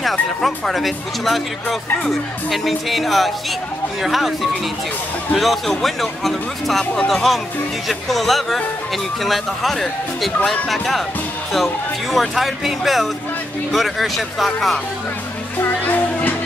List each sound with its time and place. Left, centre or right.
0.0 s speech: centre
15.6 s music: left